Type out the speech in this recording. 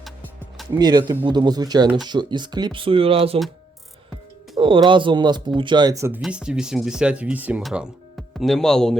Міряти будемо, звичайно, що із кліпсою разом. Ну, разом у нас виходить 288 грам. Немало, не.